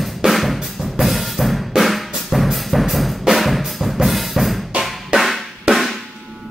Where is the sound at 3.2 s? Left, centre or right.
Centre.